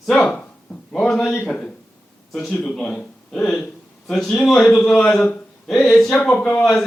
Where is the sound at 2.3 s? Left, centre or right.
Centre.